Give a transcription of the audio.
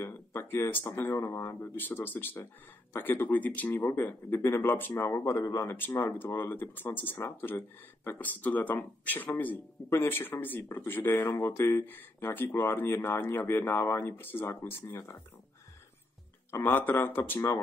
Tak je 100 milionová, když se to sečte, tak je to kvůli té přímé volbě. Kdyby nebyla přímá volba, kdyby byla nepřímá, kdyby to volili ty poslanci, senátoři, tak prostě tohle tam všechno mizí. Úplně všechno mizí, protože jde jenom o ty nějaký kuloární jednání a vyjednávání prostě zákulisní a tak. No. A má teda ta přímá volba.